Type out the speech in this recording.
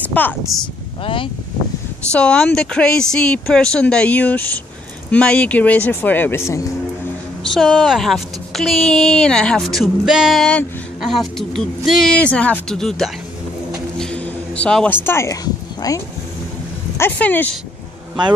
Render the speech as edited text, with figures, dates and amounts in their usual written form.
Spots, right? So I'm the crazy person that use magic eraser for everything. So I have to clean, I have to bend, I have to do this, I have to do that. So I was tired, right? I finished my